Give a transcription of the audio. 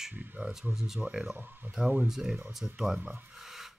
或是说 L，他问是 L 这段嘛。